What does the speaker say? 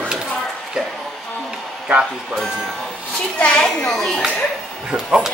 Okay. Got these birds now. Shoot diagonally. Oh.